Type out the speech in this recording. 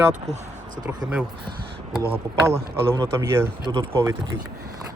Це трохи мив, волога попала, але воно там є додатковий такий.